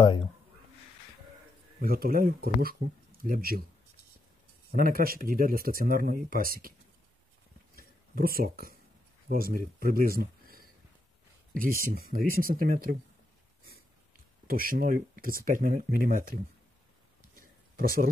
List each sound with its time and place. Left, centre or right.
1.8 s speech: right
4.7 s speech: right
7.7 s a sound: right
9.3 s speech: right
14.5 s speech: right
17.4 s a sound: right